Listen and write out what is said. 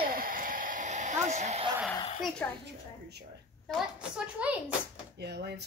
That was retry. Retry. You know what? Switch lanes. Yeah, lanes.